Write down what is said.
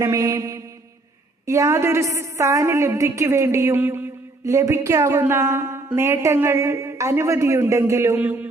യാതൊരു സ്ഥാനലബ്ധിക്കു വേണ്ടിയും ലഭിക്കാവുന്ന നേട്ടങ്ങൾ അനവധിയുണ്ടെങ്കിലും.